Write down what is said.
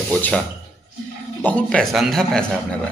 पोछा। बहुत पैसा, अंधा पैसा है अपने पास।